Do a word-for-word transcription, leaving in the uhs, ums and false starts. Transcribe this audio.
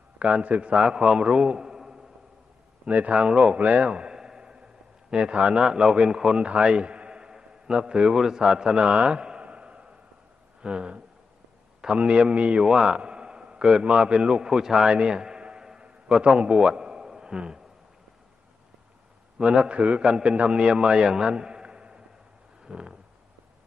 การศึกษาความรู้ ในทางโลกแล้ว ในฐานะเราเป็นคนไทย นับถือพุทธศาสนา ธรรมเนียมมีอยู่ว่าเกิดมาเป็นลูกผู้ชายเนี่ย ก็ต้องบวช เมื่อนับถือกันเป็นธรรมเนียมมาอย่างนั้น